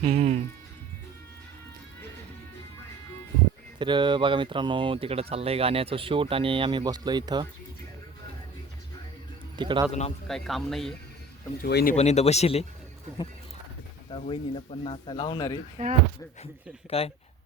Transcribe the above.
तर बघा मित्रांनो, तिकडं चाललंय गाण्याचं शूट आणि आम्ही बसलो इथं. तिकडं अजून आमचं काही काम नाही आहे. तुमची वहिनी पण इथं बसली. आता वहिनीला पण नाचायला लावणार आहे काय.